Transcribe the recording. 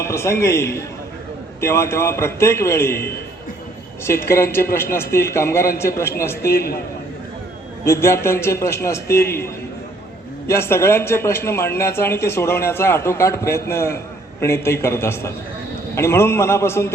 प्रसंग येईल तेव्हा तेव्हा प्रत्येक वेळी शेतकऱ्यांचे प्रश्न असतील, कामगारांचे प्रश्न असतील, विद्यार्थ्यांचे प्रश्न असतील, या सगळ्यांचे प्रश्न मांडण्याचा आणि ते सोडवण्याचा आटोकाट प्रयत्न प्रणितीताई करत असतात आणि म्हणून मनापासून.